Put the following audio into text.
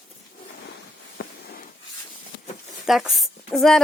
Так, зараз.